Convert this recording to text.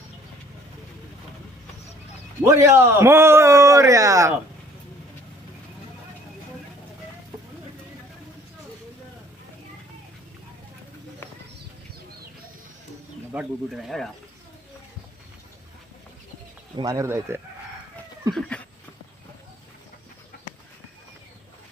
मोरया. मोरया. मानेवर जायचंय.